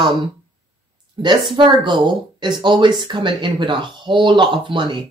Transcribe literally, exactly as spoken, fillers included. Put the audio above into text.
Um, this Virgo is always coming in with a whole lot of money.